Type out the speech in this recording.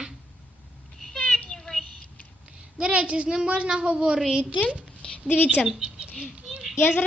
До речі, з ним можна говорити. Дивіться, я зараз.